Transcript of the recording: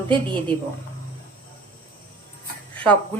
মধ্যে দিয়ে দেব। সবগুলো।